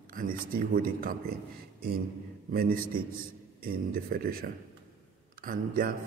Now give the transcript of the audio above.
And is still holding campaign in many states in the federation. And they are